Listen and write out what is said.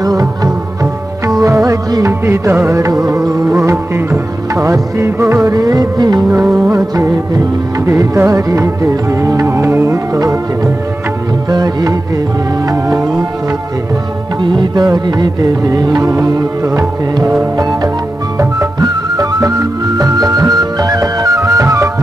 ତୁ ଆଜି ବିଦାରୁ ମତେ ଆସିବରେ ଦିନ ଯେବେ, ବିଦାରି ଦେବି ମୁଁ ତୋତେ, ବିଦାରି ଦେବି ମୁଁ ତୋତେ, ବିଦାରି ଦେବି ମୁଁ ତୋତେ।